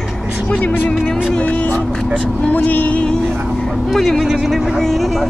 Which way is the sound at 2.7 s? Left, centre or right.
Left.